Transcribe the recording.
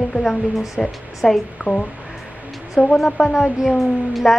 Ko lang din yung side ko. So, kung napanood yung last